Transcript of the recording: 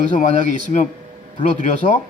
여기서 만약에 있으면 불러들여서.